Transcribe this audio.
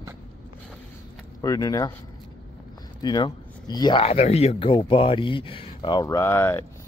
What are you doing now? Do you know? Yeah, there you go, buddy. All right.